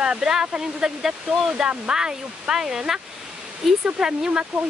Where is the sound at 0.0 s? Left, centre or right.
Centre.